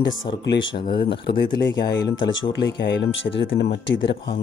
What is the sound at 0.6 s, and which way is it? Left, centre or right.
Speech, centre.